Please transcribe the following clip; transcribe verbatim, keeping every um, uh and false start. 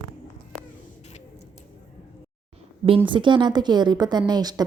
ബിൻസിക്ക് അതിനകത്ത് കയറിയപ്പോൾ തന്നെ ഇഷ്ടം.